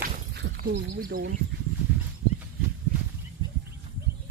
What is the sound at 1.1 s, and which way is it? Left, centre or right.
Speech, right.